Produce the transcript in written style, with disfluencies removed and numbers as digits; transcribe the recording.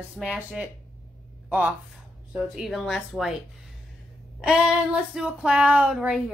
Smash it off so it's even less white. And let's do a cloud right here.